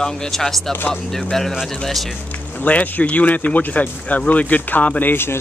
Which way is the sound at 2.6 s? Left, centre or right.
Left.